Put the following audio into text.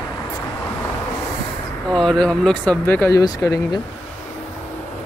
और हम लोग सबवे का यूज़ करेंगे।